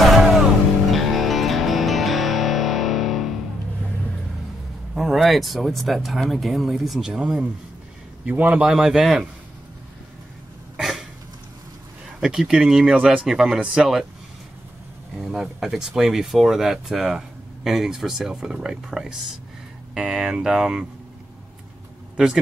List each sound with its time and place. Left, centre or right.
0.0 s music: centre
4.9 s speech: centre
8.3 s speech: centre
10.8 s a sound: centre
12.2 s speech: centre
15.2 s speech: centre
22.1 s speech: centre